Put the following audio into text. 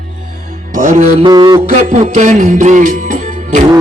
పరలోకపు తండ్రి.